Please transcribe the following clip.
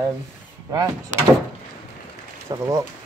Right, so let's have a look.